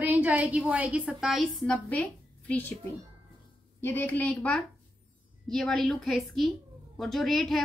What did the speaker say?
Range आएगी वो आएगी 2790 फ्री शिपिंग। ये देख लें एक बार, ये वाली लुक है इसकी। और जो रेट है।